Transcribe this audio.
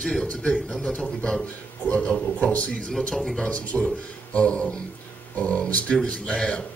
Jail today. And I'm not talking about across seas. I'm not talking about some sort of mysterious lab.